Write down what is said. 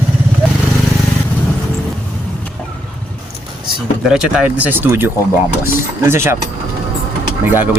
Diretso tayo dun sa studio ko, mga boss. Dun sa shop. May gagawin.